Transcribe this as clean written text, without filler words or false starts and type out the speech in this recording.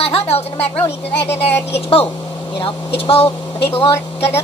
Hot dogs and the macaroni, you can add it in there after you get your bowl. You know, get your bowl, the people want it, cut it up.